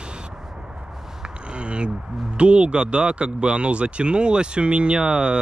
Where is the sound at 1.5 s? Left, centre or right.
Right.